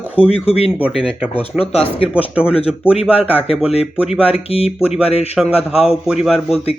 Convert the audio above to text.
খুবই খুবই ইম্পর্টেন্ট একটা প্রশ্ন। তো আজকের প্রশ্ন হলো যে পরিবার কাকে বলে, পরিবার কি, পরিবারের সংজ্ঞা দাও, পরিবার বলতে।